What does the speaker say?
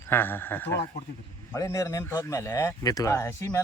ಹಾಂ ಹಾಂ ಹಾಂ ತೋಳಾಕ್ ಕೊಡ್ತಿದ್ರಿ. ಮಳೆ ನೀರು ನಿಂತು ಹೋದ್ಮೇಲೆ ಬಿತ್ತುವ. ಆ ಹಸಿ ಮೇಲೆ.